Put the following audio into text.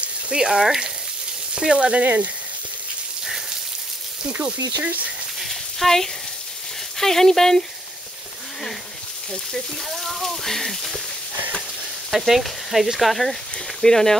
We are 311 in. Some cool features. Hi. Hi, honey bun. There's Chrissy. Hello. I think I just got her. We don't know.